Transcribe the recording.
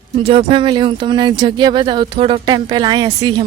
જો ફેમિલી, હું તમને એક જગ્યા બતાવું. થોડોક ટાઈમ પહેલાં અહીંયા સિંહ.